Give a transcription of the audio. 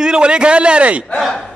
Wali kaa leeray.